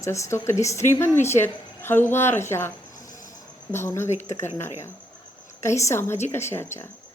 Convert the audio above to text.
असतो, कधी स्त्रीमनविषयक हळूवार अशा भावना व्यक्त करणाऱ्या, काही सामाजिक आशयाच्या.